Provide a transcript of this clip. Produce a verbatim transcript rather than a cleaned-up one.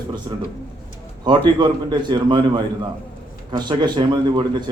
പ്രസിഡന്റും ഹോർട്ടികോർപ്പിന്റെ ചെയർമാനുമായിരുന്ന, കർഷക ക്ഷേമനിധി ബോർഡിന്റെ.